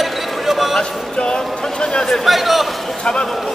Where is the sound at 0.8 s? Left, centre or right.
Left.